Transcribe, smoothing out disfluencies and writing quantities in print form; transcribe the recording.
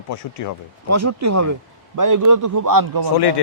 65 হবে। 65 হবে। ভাই, এগুলো তো খুব আনকমন। সলিড।